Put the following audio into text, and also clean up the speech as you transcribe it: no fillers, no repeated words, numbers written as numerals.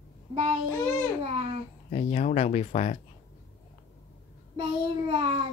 Đây là Thầy giáo đang bị phạt. Đây là.